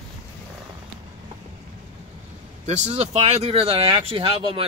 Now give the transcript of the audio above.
This is a 5 liter that I actually have on my